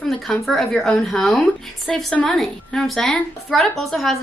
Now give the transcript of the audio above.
From the comfort of your own home and save some money. You know what I'm saying? ThredUp also has